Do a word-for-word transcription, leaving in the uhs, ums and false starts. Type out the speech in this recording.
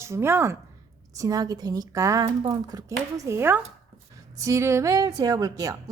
주면 진하게 되니까 한번 그렇게 해보세요. 지름을 재어볼게요.